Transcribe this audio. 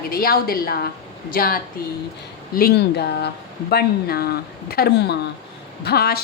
ಯಾವುದೆಲ್ಲ? ಜಾತಿ, ಲಿಂಗ, ಬಣ್ಣ, ಧರ್ಮ, ಭಾಷೆ.